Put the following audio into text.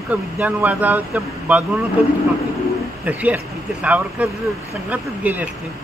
विज्ञानवादाच्या बाजूनं कधीच नव्हते. तशी असती ते सावरकर संघातच गेले असते.